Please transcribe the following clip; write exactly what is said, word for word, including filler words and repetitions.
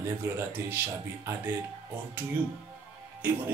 And every other thing shall be added unto you. Even.